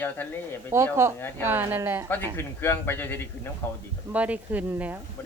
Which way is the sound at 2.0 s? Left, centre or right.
Centre.